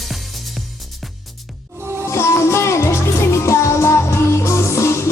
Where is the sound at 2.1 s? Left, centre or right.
Left.